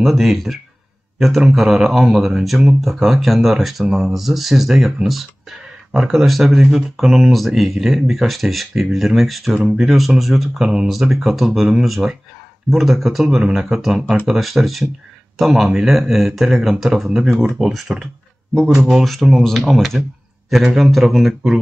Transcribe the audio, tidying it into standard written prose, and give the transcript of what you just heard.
Değildir. Yatırım kararı almadan önce mutlaka kendi araştırmalarınızı siz de yapınız. Arkadaşlar, bir de YouTube kanalımızla ilgili birkaç değişikliği bildirmek istiyorum. Biliyorsunuz YouTube kanalımızda bir katıl bölümümüz var. Burada katıl bölümüne katılan arkadaşlar için tamamıyla Telegram tarafında bir grup oluşturduk. Bu grubu oluşturmamızın amacı Telegram tarafındaki grubu